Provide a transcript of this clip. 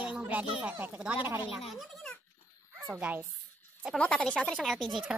Imong breading sa kwek kwek. Duha na harina. So guys, so i-promote nato ni siya. Unsa ni siyang LPG?